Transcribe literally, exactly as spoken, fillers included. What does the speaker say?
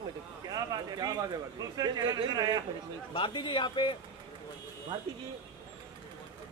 क्या बात है, क्या बात है भारती। खूबसूरत चेहरा नजर आया। भारती जी यहाँ पे। भारती जी।